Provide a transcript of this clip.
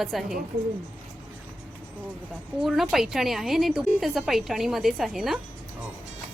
आहे. हो बघा, पूर्ण पैठणी आहे आणि तू त्याचं पैठणीमध्येच आहे ना? हो.